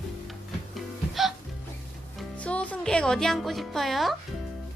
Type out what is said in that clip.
헉! 수호 승객 어디 앉고 싶어요?